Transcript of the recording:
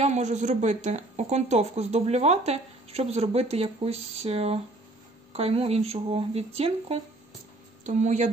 Я можу зробити окантовку, здублювати, щоб зробити якусь кайму іншого відтінку. Тому я